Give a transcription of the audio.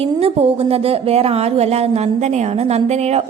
ഇന്ന് പോകുന്നത് വേറെ ആരുമല്ല, അത് നന്ദനയാണ്. നന്ദനയുടെ